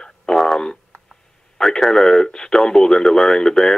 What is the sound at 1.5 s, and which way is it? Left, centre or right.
Speech, centre.